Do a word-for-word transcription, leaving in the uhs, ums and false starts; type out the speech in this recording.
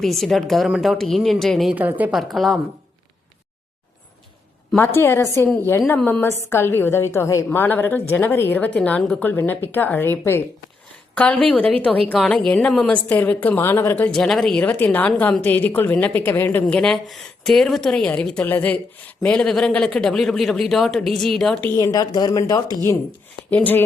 P S C dot government dot in என்ற இணையதளத்தை பார்க்கலாம். மத்திய அரசின் என்எம்எம்எஸ் கல்வி உதவித்தொகை, மாணவர்கள் ஜனவரி இருபத்தி நான்குக்குள் விண்ணப்பிக்க அழைப்பு. கல்வி உதவித்தொகைக்கான என்எம்எம்எஸ் தேர்வுக்கு மாணவர்கள் ஜனவரி இருபத்தி நான்காம் தேதிக்குள் விண்ணப்பிக்க வேண்டும் என தேர்வுத்துறை அறிவித்துள்ளது. மேலும் விவரங்களுக்கு W W W dot D G dot T N dot government dot in என்ற.